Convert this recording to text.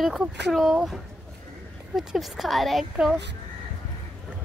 देखो क्रो, वो चिप्स खा रहा है क्रो।